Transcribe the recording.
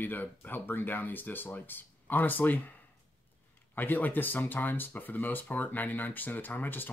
To help bring down these dislikes. Honestly, I get like this sometimes, but for the most part, 99% of the time, I just don't.